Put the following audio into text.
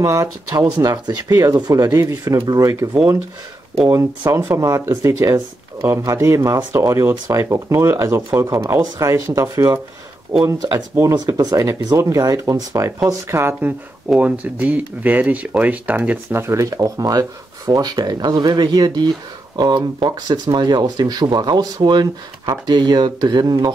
Format 1080p, also Full HD, wie für eine Blu-ray gewohnt. Und Soundformat ist DTS HD Master Audio 2.0, also vollkommen ausreichend dafür. Und als Bonus gibt es einen Episodenguide und zwei Postkarten und die werde ich euch dann jetzt natürlich auch mal vorstellen. Also wenn wir hier die Box jetzt mal hier aus dem Schuber rausholen, habt ihr hier drin noch